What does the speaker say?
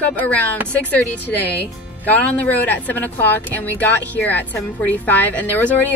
Up around 6:30 today, got on the road at 7 o'clock, and we got here at 7:45, and there was already